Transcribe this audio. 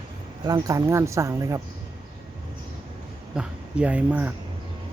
อลังการงานสร้างเลยครับ นะใหญ่มาก